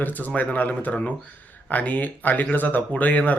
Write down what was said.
घरचंच मैदान आलं मित्रांनो. आणि अलीकडेच आता पुढं येणार.